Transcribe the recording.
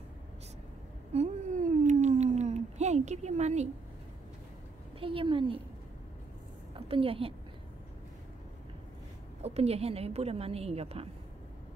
Here, give you money. Pay your money. Open your hand. Open your hand and put the money in your palm.